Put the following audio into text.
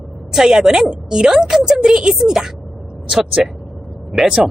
저희 학원은 이런 강점들이 있습니다. 첫째, 매점.